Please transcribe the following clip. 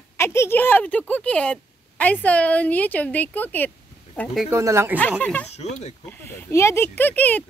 I think you have to cook it. I saw on YouTube they cook it. Ikaw na lang isa. Sure, they cook it. I didn't see Yeah, they cook it.